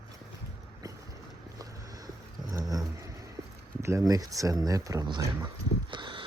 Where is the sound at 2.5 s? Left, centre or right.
Centre.